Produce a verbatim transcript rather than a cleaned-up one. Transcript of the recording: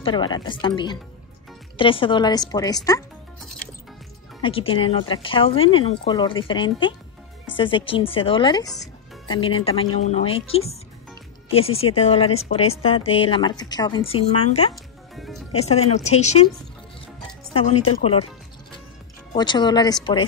Súper baratas también. trece dólares por esta. Aquí tienen otra Calvin en un color diferente. Esta es de quince dólares. También en tamaño uno equis. diecisiete dólares por esta de la marca Calvin sin manga. Esta de Notations. Está bonito el color. ocho dólares por esta.